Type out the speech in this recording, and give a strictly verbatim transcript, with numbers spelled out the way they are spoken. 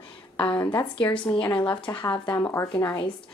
Um, that scares me, and I love to have them organized.